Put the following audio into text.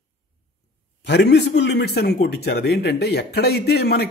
Permissible limits అని ఇంకోటి ఇచ్చారు. అదేంటంటే ఎక్కడైతే మనకి